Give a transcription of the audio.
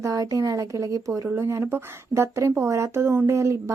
ചെറുതായിട്ട് ഇങ്ങനെ ഇളകി ഇളകി പോരുള്ളൂ. ഞാനിപ്പോൾ ഇതത്രയും പോരാത്തത് കൊണ്ട് ഞാൻ ലിപ്